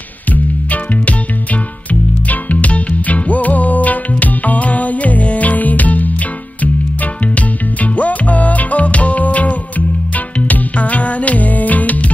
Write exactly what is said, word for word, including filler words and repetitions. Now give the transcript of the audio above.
Whoa, oh yeah. Whoa, oh, oh, oh, I.